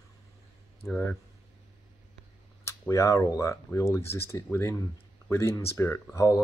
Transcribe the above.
You know, we are all that. We all exist within spirit. The whole